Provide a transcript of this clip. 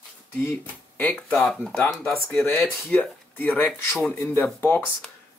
Die Eckdaten, dann das Gerät hier direkt schon in der Box.